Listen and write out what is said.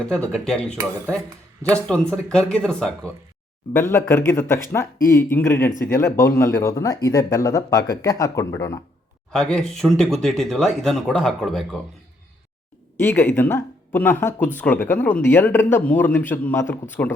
ಅದು ಗಟ್ಟಿಯಾಗಲಿ ಶುರು ಆಗುತ್ತೆ. ಜಸ್ಟ್ ಒಂದ್ಸರಿ ಕರ್ಗಿದ್ರೆ ಸಾಕು. ಬೆಲ್ಲ ಕರ್ಗಿದ ತಕ್ಷಣ ಈ ಇಂಗ್ರೀಡಿಯೆಂಟ್ಸ್ ಇದೆಯಲ್ಲ ಬೌಲ್ನಲ್ಲಿರೋದನ್ನು ಇದೇ ಬೆಲ್ಲದ ಪಾಕಕ್ಕೆ ಹಾಕ್ಕೊಂಡು ಬಿಡೋಣ. ಹಾಗೆ ಶುಂಠಿ ಗುದ್ದಿಟ್ಟಿದ್ವಲ್ಲ, ಇದನ್ನು ಕೂಡ ಹಾಕ್ಕೊಳ್ಬೇಕು. ಈಗ ಇದನ್ನು ಪುನಃ ಕುದಿಸ್ಕೊಳ್ಬೇಕಂದ್ರೆ ಒಂದು 2ರಿಂದ 3 ನಿಮಿಷದ ಮಾತ್ರ ಕುದಿಸ್ಕೊಂಡ್ರೆ.